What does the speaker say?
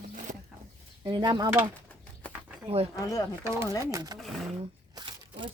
อันนี้ดำเอาบ่ โอ้ย เอาเลือกให้โตแล้วนี่ อืม